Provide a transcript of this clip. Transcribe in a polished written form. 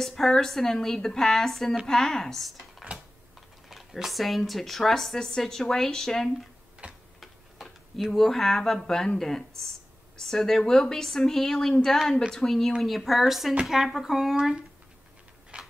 Person and leave the past in the past. They're saying to trust the situation. You will have abundance. So there will be some healing done between you and your person, Capricorn.